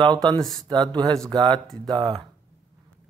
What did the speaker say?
Ressalta a necessidade do resgate da